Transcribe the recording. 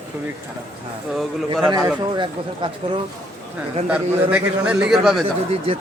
খুবই খারাপ। তো ওগুলো করা ভালো না। এখানে এসো, এক বছর কাজ করো, এখান থেকে তারপরে দেখে শুনে legal ভাবে যাও। যদি।